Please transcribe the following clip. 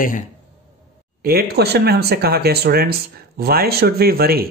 हैं। Eighth question में हमसे कहा गया students, why should we worry?